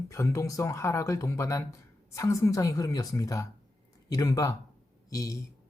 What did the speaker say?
변동성 하락을 동반한 상승장의 흐름이었습니다. 이른바 이